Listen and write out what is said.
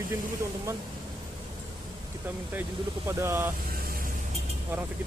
Izin dulu teman-teman. Kita minta izin dulu kepada orang sekitar.